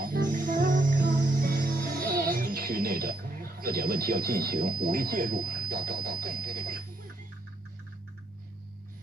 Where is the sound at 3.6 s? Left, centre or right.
Right.